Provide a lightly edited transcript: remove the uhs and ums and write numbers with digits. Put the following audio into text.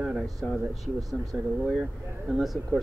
I saw that she was some sort of lawyer, unless of course.